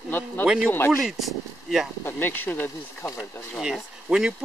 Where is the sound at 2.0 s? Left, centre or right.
Left.